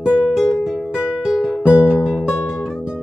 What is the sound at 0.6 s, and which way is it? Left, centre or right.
Music, centre.